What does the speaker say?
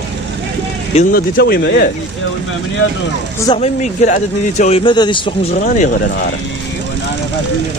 Iḍennaḍ di Tawima, yak? Di Tawima, 8 duru. Xzar mayemmi yegga lɛadad-nni di Tawima, da di ssuq n Zɣenɣan yeɣra nhar-a.